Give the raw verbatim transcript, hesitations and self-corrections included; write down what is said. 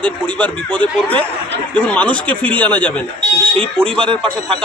পরিবার বিপদে পড়বে। দেখুন, মানুষকে ফিরিয়ে আনা যাবে না, কিন্তু সেই পরিবারের পাশে থাকা।